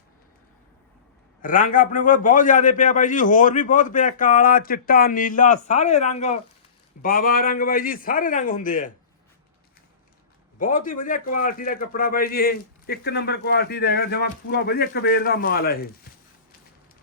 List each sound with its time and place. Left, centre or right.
1.4 s a man's voice: left
10.6 s a man's voice: left